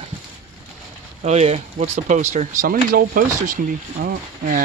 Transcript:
Oh yeah, what's the poster? Some of these old posters can be, oh,